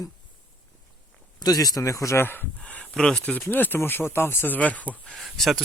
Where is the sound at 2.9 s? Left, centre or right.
Centre.